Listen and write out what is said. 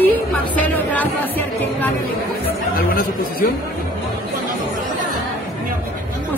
Marcelo Ebrard va a ser quien gane la encuesta. ¿Alguna suposición? Pues